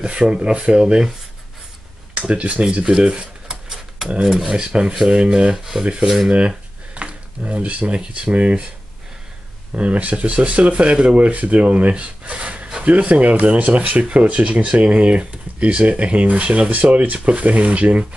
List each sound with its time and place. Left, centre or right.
0.0 s speech: right
2.1 s speech: right
4.2 s dishes: centre
4.6 s speech: right
6.0 s dishes: centre
7.0 s speech: right
9.8 s speech: right
11.1 s speech: right